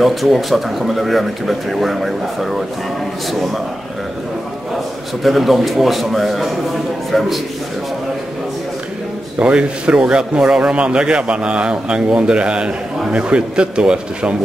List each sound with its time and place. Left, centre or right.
0.0 s a man's voice: centre
5.2 s a man's voice: centre
9.4 s a man's voice: right